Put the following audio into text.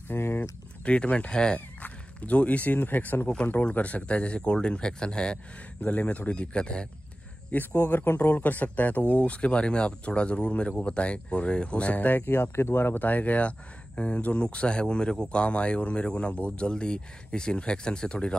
Treatment है जो इस इन्फेक्शन को कंट्रोल कर सकता है, जैसे कोल्ड इन्फेक्शन है, गले में थोड़ी दिक्कत है, इसको अगर कंट्रोल कर सकता है तो वो उसके बारे में आप थोड़ा ज़रूर मेरे को बताएं। और हो सकता है कि आपके द्वारा बताया गया जो नुस्खा है वो मेरे को काम आए और मेरे को ना बहुत जल्दी इस इन्फेक्शन से थोड़ी।